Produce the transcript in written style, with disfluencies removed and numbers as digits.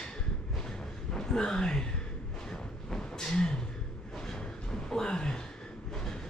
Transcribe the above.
9, 10, 11.